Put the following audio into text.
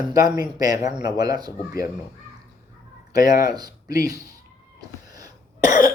Ang daming perang nawala sa gobyerno. Kaya please,